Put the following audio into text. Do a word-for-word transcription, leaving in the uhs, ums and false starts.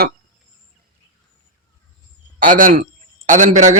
அதன் அதன் பிறகு.